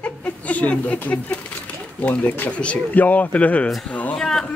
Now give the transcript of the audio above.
Synd att de var en vecka för sent. Ja, eller hur? Ja.